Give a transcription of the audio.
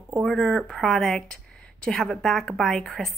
Order product to have it back by Christmas.